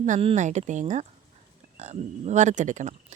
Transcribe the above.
നന്നായിട്ട് തേങ്ങ വറുത്തെടുക്കണം.